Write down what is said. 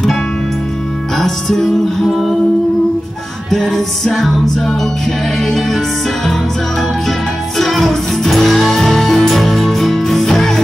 I still hope that it sounds okay, it sounds okay. So stay.